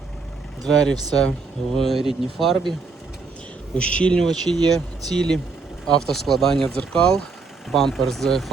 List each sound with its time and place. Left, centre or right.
0.7 s speech: centre
3.8 s speech: left
4.2 s speech: centre
6.7 s speech: centre